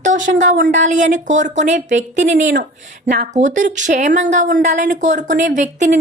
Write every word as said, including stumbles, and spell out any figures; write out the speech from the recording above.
సంతోషంగా ఉండాలి అని కోరుకునే వ్యక్తిని నేను. నా కూతురు క్షేమంగా ఉండాలని కోరుకునే వ్యక్తిని.